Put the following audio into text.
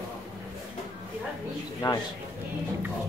Is it nice?